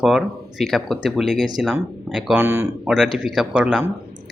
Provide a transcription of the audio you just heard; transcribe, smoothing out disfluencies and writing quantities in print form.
পর pick up করতে ভুলে গিয়েছিলাম, এখন অর্ডারটি পিক আপ করলাম।